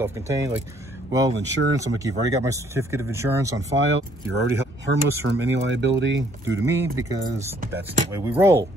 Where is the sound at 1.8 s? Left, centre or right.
Centre.